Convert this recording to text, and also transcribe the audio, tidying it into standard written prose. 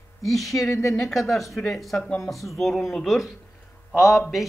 İş yerinde ne kadar süre saklanması zorunludur? A. 5.